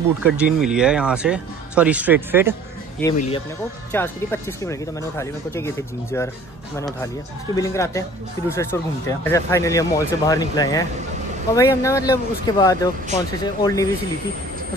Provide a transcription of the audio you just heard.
Boot cut gene मिली है यहाँ से, sorry straight fit, ये मिली है अपने को 50 की थी, 25 की मिल गई, तो मैंने उठा ली। मेरे को चाहिए थे जीन्स यार, मैंने उठा लिया। इसकी बिलिंग कराते हैं, फिर दूसरे स्टोर घूमते हैं। अच्छा फाइनली हम मॉल से बाहर निकले हैं। और भाई हमने मतलब उसके बाद कौन से ओल्ड नेवी से ली थी।